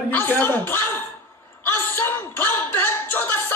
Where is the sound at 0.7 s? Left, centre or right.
Left.